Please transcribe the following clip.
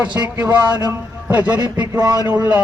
ആഘോഷിക്കുവാനും പ്രചരിപ്പിക്കുവാനുള്ള.